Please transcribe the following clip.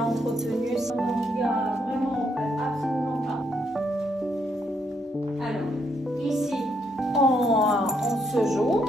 Entretenu, il n'y a vraiment absolument pas. Alors, ici, on se joue.